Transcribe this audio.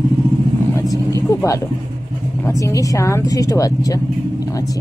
আমার চিংড়ি খুব ভালো, আমার চিংড়ি শান্তশিষ্ট বাচ্চা। আমার।